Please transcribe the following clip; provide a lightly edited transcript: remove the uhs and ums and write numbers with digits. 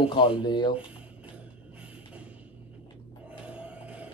Call the video.